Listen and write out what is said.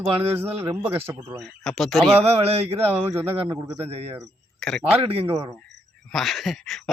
15 வருஷத்தால ரொம்ப கஷ்டப்பட்டுருவாங்க. அப்போ தெரியும். அவன் அவன் விளைவிக்கிற அவன் அவன் சொந்தக்காரனை கொடுக்கத்தான் சரியா இருக்கும். கரெக்ட். மார்க்கெட்டுக்கு எங்க வரும்?